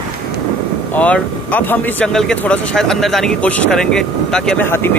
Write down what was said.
और अब हम इस जंगल के थोड़ा सा शायद अंदर जाने की कोशिश करेंगे ताकि हमें हाथी मिले।